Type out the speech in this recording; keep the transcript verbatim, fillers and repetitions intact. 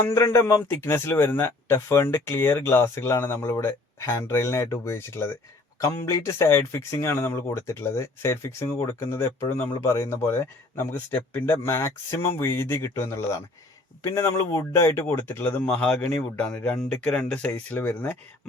പന്ത്രണ്ട് M M തിക്നെസ്സിൽ വരുന്ന ടഫേൺഡ് clear ഗ്ലാസ്സുകളാണ് നമ്മളിവിടെ ഹാൻഡ് റെയിലിനായിട്ട് ഉപയോഗിച്ചിട്ടുള്ളത്. Complete side fixing ആണ് നമ്മൾ കൊടുത്തിട്ടുള്ളത്. സൈഡ് ഫിക്സിംഗ് കൊടുക്കുന്നത് എപ്പോഴും നമ്മൾ പറയുന്ന പോലെ നമുക്ക് സ്റ്റെപ്പിന്റെ മാക്സിമം വീതി കിട്ടും എന്നുള്ളതാണ്. പിന്നെ നമ്മൾ വുഡായിട്ട് കൊടുത്തിട്ടുള്ളത് മഹാഗണി വുഡാണ്. രണ്ടുക്ക് രണ്ട് സൈസിൽ വരുന്ന.